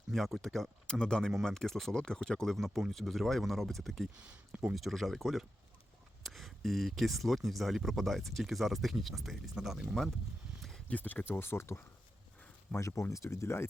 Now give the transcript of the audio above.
М'якоть така на даний момент кисло-солодка, хоча коли вона повністю дозріває, вона робиться такий повністю рожевий колір. І кислотність взагалі пропадає. Це тільки зараз технічна стиглість на даний момент. Кісточка цього сорту майже повністю відділяється.